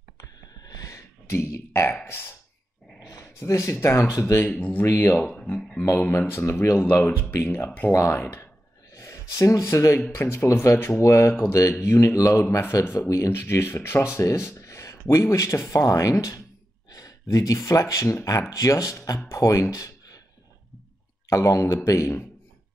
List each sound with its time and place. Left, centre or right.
0.2 s a sound: left
1.3 s speech: left
3.1 s dog: left
3.7 s speech: left
4.8 s speech: left
5.1 s speech: centre
5.8 s speech: left
6.8 s speech: left
21.3 s speech: left